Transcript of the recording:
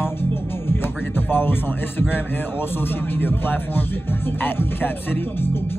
Don't forget to follow us on Instagram and all social media platforms at ECAP City.